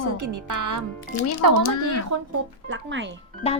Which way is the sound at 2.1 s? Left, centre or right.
Right.